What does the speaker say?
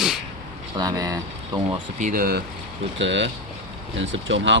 그 다음에 동호 스피드 루트 연습 좀 하고.